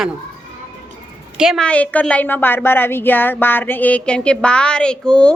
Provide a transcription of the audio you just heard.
કેમ આ એક જ લાઈનમાં 12 12 આવી ગયા? 12 ને 1, કેમ કે 12 એકુ.